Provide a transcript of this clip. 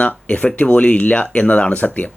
Effect പോലും ഇല്ല എന്നതാണ് സത്യം.